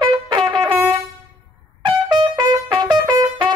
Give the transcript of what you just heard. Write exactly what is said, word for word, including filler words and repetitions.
(no speech)